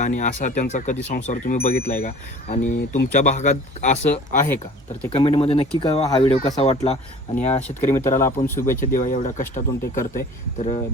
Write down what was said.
आणि असा त्यांचा कधी संसार तुम्ही बघितलाय का आणि तुमच्या भागात असं आहे का? तर ते कमेंटमध्ये नक्की कळवा. हा व्हिडिओ कसा वाटला आणि या शेतकरी मित्राला आपण शुभेच्छा देवा, एवढ्या कष्टातून ते करतंय तर.